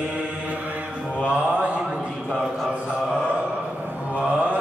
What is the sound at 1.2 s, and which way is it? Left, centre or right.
Mantra, right.